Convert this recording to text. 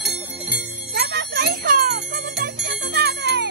Demuestra, hijo, cómo te enseñó tu madre.